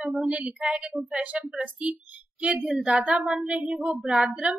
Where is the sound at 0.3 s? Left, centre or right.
Centre.